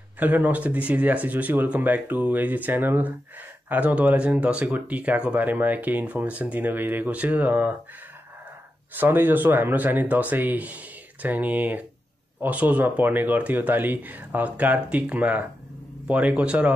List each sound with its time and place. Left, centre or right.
0.2 s speech: right
8.9 s speech: right